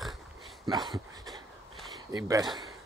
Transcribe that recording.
Nou, ik ben.